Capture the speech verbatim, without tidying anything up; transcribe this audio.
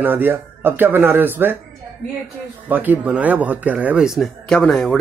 बना दिया। अब क्या बना रहे हो इसमें? ये चीज। बाकी बनाया बहुत प्यारा है भाई इसने। क्या बनाया?